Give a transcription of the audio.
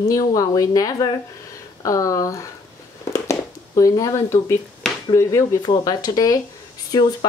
New one we never do review before, but today shoes.